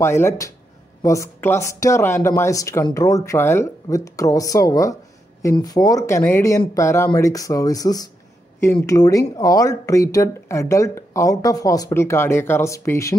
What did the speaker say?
Pilot was cluster randomized control trial with crossover in 4 Canadian paramedic services, including all treated adult out-of-hospital cardiac arrest patients.